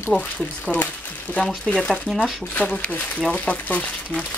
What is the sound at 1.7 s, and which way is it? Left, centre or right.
Speech, centre.